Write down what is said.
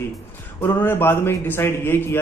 और उन्होंने बाद में डिसाइड ये किया।